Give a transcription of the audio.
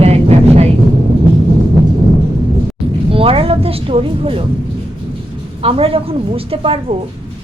গেলেন ব্যবসায়ী। Moral of the story হলো, আমরা যখন বুঝতে পারবো।